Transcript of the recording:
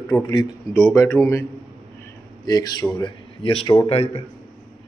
Totally 2 bedroom है, एक store है। ये स्टोर टाइप है।